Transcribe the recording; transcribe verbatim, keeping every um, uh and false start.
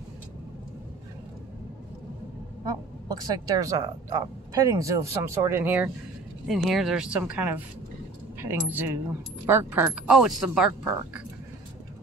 Oh, looks like there's a, a petting zoo of some sort in here. In here, there's some kind of petting zoo. Bark Park. Oh, it's the Bark Park.